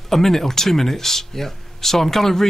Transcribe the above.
A minute or 2 minutes. Yeah. So I'm going to